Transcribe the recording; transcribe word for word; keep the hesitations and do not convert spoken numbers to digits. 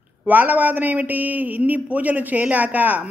వాళ్ళ వాదన ఏమిటి? ఇన్ని పూజలు చేయలేక.